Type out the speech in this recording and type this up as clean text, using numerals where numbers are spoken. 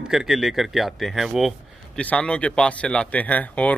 करके लेकर के आते हैं, वो किसानों के पास से लाते हैं। और।